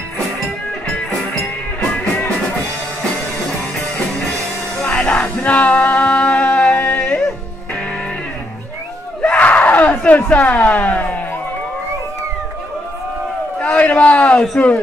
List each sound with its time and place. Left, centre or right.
4.9 s music: centre
9.2 s a sound: centre
13.6 s a man's voice: centre